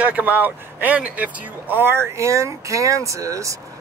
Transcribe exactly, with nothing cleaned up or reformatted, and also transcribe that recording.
Check them out. And if you are in Kansas,